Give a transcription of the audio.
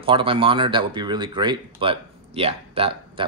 Part of my monitor, that would be really great. But yeah, that